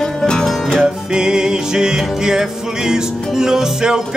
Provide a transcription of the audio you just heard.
E a fingir que é feliz no seu